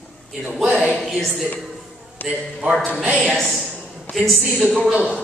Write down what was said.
In a way, is that Bartimaeus can see the gorilla.